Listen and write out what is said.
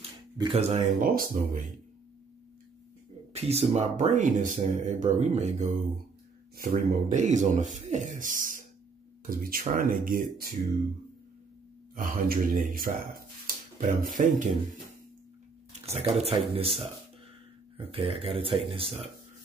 Because I ain't lost no weight. Piece of my brain is saying, hey, bro, we may go 3 more days on the fast because we trying to get to 185. But I'm thinking, because I got to tighten this up. Okay, I got to tighten this up.